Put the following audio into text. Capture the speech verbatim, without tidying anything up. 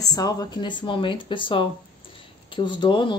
Salva aqui nesse momento, pessoal, que os donos